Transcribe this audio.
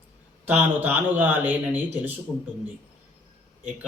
తాను తానుగా లేనని తెలుసుకుంటుంది.